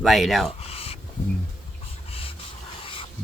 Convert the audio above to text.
ไว้แล้ว